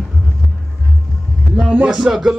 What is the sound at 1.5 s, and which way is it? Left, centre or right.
Music, centre.